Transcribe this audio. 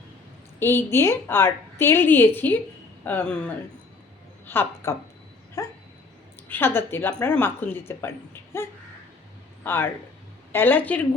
এই দিয়ে আর তেল দিয়েছি হাফ কাপ, হ্যাঁ, সাদা তেল, আপনারা মাখন দিতে পারেন। হ্যাঁ, আর এলাচের।